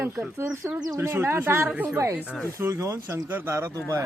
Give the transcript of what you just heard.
त्रिशूळ घेऊन आहे ना, दारात उभा आहे. त्रिशूळ घेऊन शंकर दारात उभा आहे.